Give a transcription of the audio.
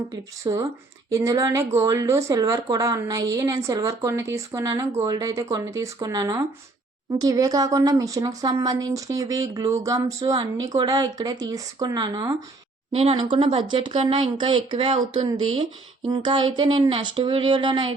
Clips. ఇందులోనే gold, silver కూడా ఉన్నాయి. నేను సిల్వర్ కొన్ని తీసుకున్నాను, గోల్డ్ అయితే కొన్ని తీసుకున్నాను. ఇంక ఇవే కాకుండా మిషన్కి సంబంధించినవి, గ్లూ గమ్స్ అన్నీ కూడా ఇక్కడే తీసుకున్నాను. నేను అనుకున్న బడ్జెట్ కన్నా ఇంకా ఎక్కువే అవుతుంది. ఇంకా అయితే నేను నెక్స్ట్ వీడియోలోనైతే.